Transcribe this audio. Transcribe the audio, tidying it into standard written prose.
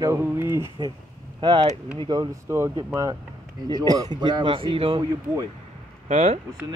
Know who he is. All right, let me go to the store, get my Enjoy it. But I have a secret for your boy. Huh? What's the name?